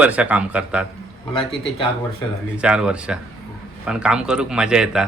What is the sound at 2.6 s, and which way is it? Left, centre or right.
A man's voice, centre.